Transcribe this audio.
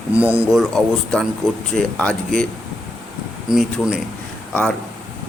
মঙ্গল অবস্থান করছে আজকে মিথুনে। আর